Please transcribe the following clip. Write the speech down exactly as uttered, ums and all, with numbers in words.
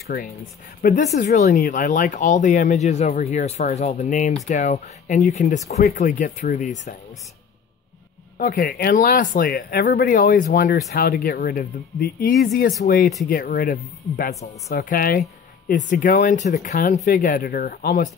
Screens. But this is really neat. I like all the images over here as far as all the names go, and you can just quickly get through these things. Okay, and lastly, everybody always wonders how to get rid of the, the easiest way to get rid of bezels, okay, is to go into the config editor. Almost